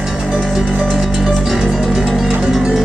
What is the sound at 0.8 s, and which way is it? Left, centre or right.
Music, centre.